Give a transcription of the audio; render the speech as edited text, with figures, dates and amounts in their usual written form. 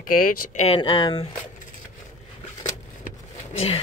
Package, and